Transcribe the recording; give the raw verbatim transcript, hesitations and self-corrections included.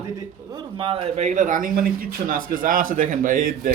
ওর মা ভাই, এগুলো রানিং মানে কিচ্ছু না, আজকে যা আছে দেখেন ভাই, এই দেখেন।